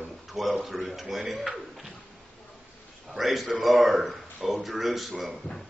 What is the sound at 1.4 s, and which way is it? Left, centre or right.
Speech, centre.